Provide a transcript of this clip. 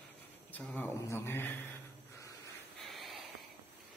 Changa um jong he.